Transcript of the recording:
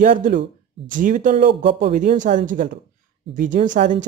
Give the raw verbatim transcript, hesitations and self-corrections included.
విద్యార్థులు జీవితంలో గొప్ప విజయం సాధించగలరు. విజయం సాధించ.